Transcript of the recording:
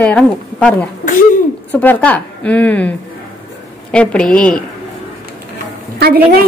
இறங்கும் பாருங்க. சூப்பரா இருக்கா? எப்படி? அதுல.